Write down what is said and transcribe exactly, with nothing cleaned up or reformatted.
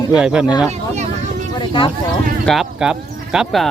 เอื้อยเพิ่นนี่เนาะ กลับกลับกลับกะ